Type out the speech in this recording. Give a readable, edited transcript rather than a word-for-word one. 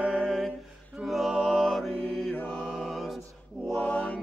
Glorious,